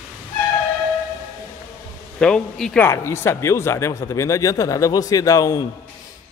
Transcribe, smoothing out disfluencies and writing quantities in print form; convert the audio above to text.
Então, e claro, e saber usar, né, moçada? Também não adianta nada você dar um.